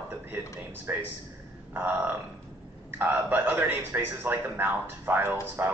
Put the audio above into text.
The PID namespace. But other namespaces like the mount, files, file.